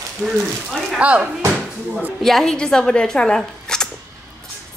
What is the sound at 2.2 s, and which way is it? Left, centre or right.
Speech, centre.